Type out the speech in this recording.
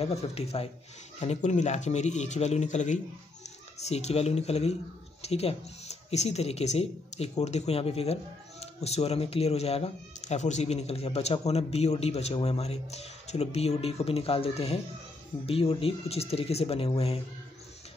55, यानी कुल मिला के मेरी ए की वैल्यू निकल गई, सी की वैल्यू निकल गई, ठीक है। इसी तरीके से एक और देखो यहाँ पे फिगर, उससे और हमें क्लियर हो जाएगा। एफ और सी भी निकल गया, बचा कौन है, बी और डी बचे हुए हैं हमारे। चलो बी और डी को भी निकाल देते हैं। बी और डी कुछ इस तरीके से बने हुए हैं।